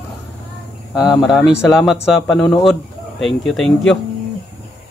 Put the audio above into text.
Maraming salamat sa panonood. Thank you, thank you.